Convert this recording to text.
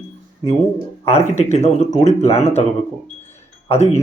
ನೀವು ಆರ್ಕಿಟೆಕ್ಟಿಂದ ಒಂದು 2D ಪ್ಲ್ಯಾನ್ನ ತಗೋಬೇಕು. ಅದು.